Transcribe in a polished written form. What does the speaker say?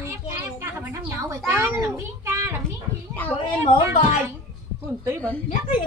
Ép ca mình không nhậu rồi ca nó làm miếng ca làm miếng gì. Rồi em mượn coi. Có một tí bệnh. Nhắc cái gì.